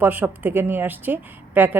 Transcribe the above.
Shop থেকে নিয়ে আসছি। প্যাকেট।